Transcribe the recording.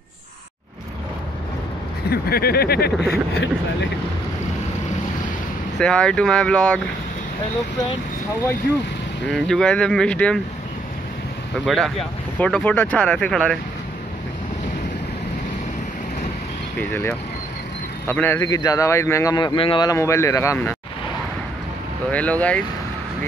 Say hi to my vlog. Hello friends, how are you? You guys have missed him. बड़ा photo अच्छा आ रहा है, ऐसे खड़ा रहे। ठीक चलिए, अपने ऐसे कि ज़्यादा भाई महंगा महंगा वाला मोबाइल ले रखा हमने। तो हेलो गाइस।